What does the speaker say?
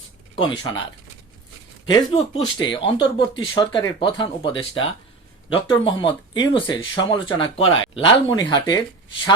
Commissioner. Facebook পোস্টে অন্তর্বর্তী সরকারের প্রধান উপদেষ্টা ডক্টর মোহাম্মদ ইউনূসের সমালোচনা করায় লালমনিরহাটের।